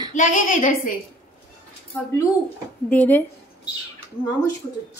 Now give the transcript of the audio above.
लगेगा इधर से। पगलू। दे दे। मामुश को तो।